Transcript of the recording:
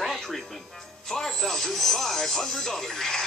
Treatment, $5,500.